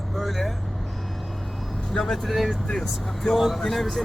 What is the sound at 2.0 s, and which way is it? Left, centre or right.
Speech, centre.